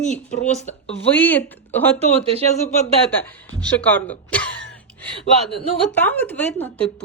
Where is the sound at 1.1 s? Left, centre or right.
Centre.